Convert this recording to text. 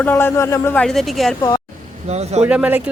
ഉള്ളതെന്ന് പറഞ്ഞാൽ നമ്മൾ വഴിതെറ്റി കയറി പോകാം. ഉഴമലയ്ക്ക്.